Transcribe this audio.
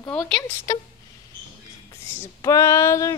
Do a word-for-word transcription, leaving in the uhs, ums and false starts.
Go against them. This is brother.